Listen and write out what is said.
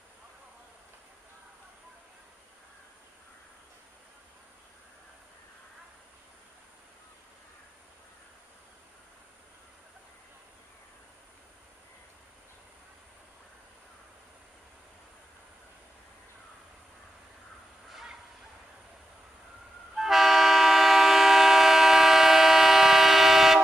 (no speech)